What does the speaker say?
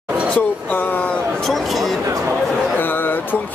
So Twonky.